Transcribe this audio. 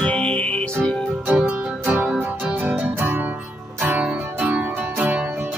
Easy.